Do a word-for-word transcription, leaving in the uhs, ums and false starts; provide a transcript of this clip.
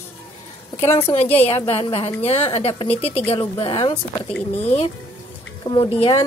Oke, langsung aja ya bahan-bahannya. Ada peniti tiga lubang seperti ini. Kemudian